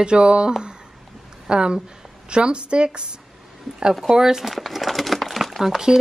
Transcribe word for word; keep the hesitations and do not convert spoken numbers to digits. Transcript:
Individual um, drumsticks, of course, on keto.